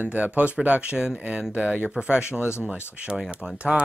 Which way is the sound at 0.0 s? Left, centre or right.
Right.